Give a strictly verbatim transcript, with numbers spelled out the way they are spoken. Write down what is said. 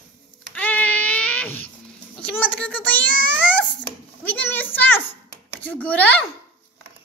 Aaaa, Siemantko, to jest? Witam jest was. Kciuk w górę?